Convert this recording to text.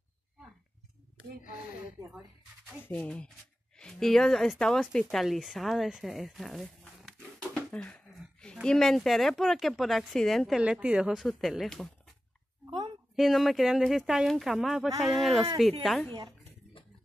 Sí. Y yo estaba hospitalizada esa vez. Y me enteré porque por accidente Leti dejó su teléfono. ¿Cómo? Y no me querían decir, estaba yo encamada, pues estaba yo en el hospital. Sí, es cierto.